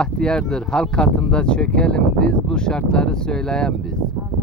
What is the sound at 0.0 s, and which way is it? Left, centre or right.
Speech, centre.